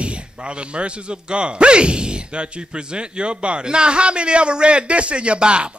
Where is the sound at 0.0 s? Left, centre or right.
Right.